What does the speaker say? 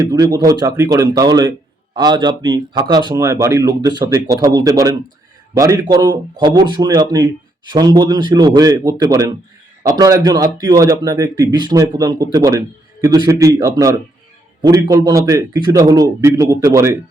দূরে কোথাও চাকরি করেন, তাহলে আজ আপনি ফাঁকা সময় বাড়ির লোকদের সাথে কথা বলতে পারেন। বাড়ির কোনো খবর শুনে আপনি সংবেদনশীল হয়ে পড়তে পারেন। আপনার একজন আত্মীয় আজ আপনাকে একটি বিস্ময় প্রদান করতে পারেন, কিন্তু সেটি আপনার পরিকল্পনাতে কিছুটা হলেও বিঘ্ন করতে পারে।